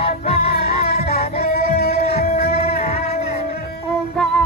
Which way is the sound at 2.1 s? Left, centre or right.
Centre.